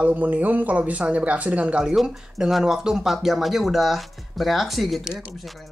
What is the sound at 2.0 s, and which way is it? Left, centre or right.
Speech, centre.